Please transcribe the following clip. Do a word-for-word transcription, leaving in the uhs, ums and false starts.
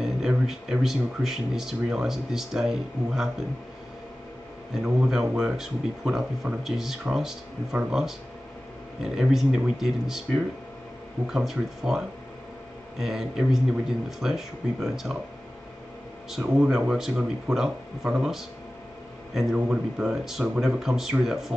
And every, every single Christian needs to realize that this day will happen, and all of our works will be put up in front of Jesus Christ, in front of us, and everything that we did in the Spirit will come through the fire, and everything that we did in the flesh will be burnt up. So all of our works are gonna be put up in front of us, and they're all gonna be burnt. So whatever comes through that fire